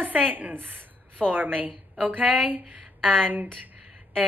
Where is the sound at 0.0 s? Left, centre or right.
Right.